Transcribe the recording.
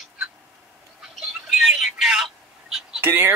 Can you hear